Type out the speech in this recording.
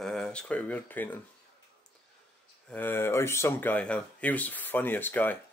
It's quite a weird painting. Oh, some guy, huh? He was the funniest guy.